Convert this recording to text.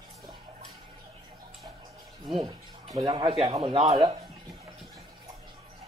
Mình ăn hai càng không mình no rồi đó.